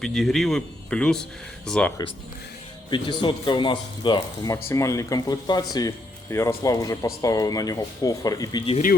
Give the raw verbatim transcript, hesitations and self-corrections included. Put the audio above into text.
Підігріви плюс захист. П'ятисотка у нас, да, в максимальній комплектації. Ярослав вже поставив на нього кофр і підігріви.